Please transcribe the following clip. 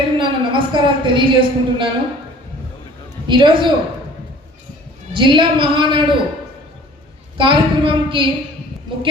నమస్కారాలు తెలియజేసుకుంటున్నాను. ఈరోజు జిల్లా మహానాడు కార్యక్రమంకి ముఖ్య